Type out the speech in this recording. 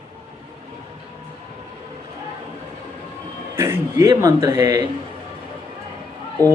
ये मंत्र है।